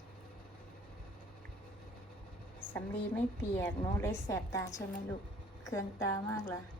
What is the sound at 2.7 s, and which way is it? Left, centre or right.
A woman's voice, centre.